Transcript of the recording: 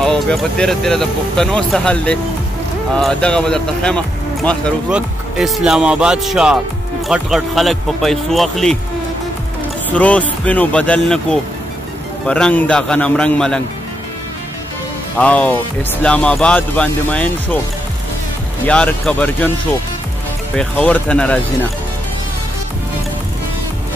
او بیا په تېره تېره د پښتنو څه حال دی، دغه به درته ښیم. ما سره ورک اسلام آباد شه، غټ غټ خلک په پیسو اخلي، سرو سپینو بدل نه کو، په رنګ دا غنم رنګ ملنګ. او اسلام آباد باندې مین شو، یار کبرجن شو، پېښور ته نه راځي نه.